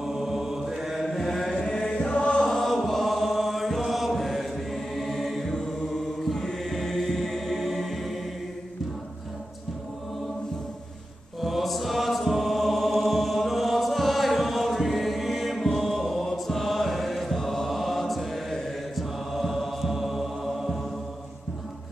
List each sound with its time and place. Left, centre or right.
0.0 s chant: centre
2.6 s chant: centre
6.2 s choir: centre
11.4 s chant: centre